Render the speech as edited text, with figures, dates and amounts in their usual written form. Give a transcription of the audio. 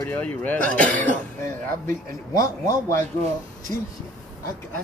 All you red. Oh, man, I beat and one white girl. I